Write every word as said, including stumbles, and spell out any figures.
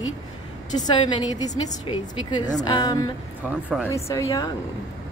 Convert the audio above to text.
To so many of these mysteries because Yeah, man. um, Time frame. We're so young.